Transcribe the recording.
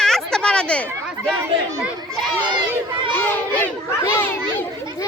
আসতে পারা দে।